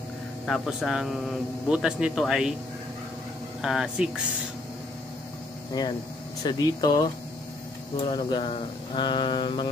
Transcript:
Tapos ang butas nito ay 6. Ayan. So dito, siguro ano mga